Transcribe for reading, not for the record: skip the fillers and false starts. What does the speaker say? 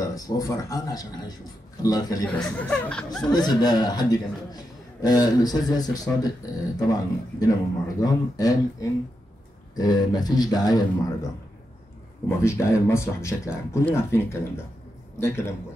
هو فرحان عشان هيشوفك. الله يخليك يا أستاذ ياسر. أستاذ ياسر ده حد جميل. الأستاذ ياسر صادق، طبعا دينامو المهرجان، قال ان مفيش دعاية للمهرجان ومفيش دعاية للمسرح بشكل عام، كلنا عارفين الكلام ده، ده كلام كويس.